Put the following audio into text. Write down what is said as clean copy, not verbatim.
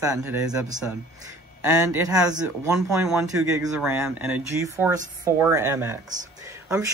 That in today's episode. And it has 1.12 gigs of RAM and a GeForce 4 MX. I'm